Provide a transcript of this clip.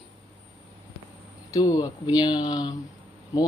Itu aku punya.